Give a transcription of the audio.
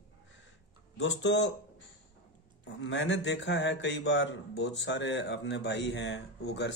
दोस्तों, मैंने देखा है कई बार बहुत सारे अपने भाई हैं वो घर।